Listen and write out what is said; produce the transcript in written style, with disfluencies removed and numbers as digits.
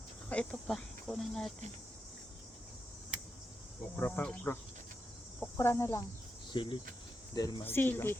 Ito pa, kunin natin. Okra pa, okra. Okra na lang. Sili. Dahil mahal Sili.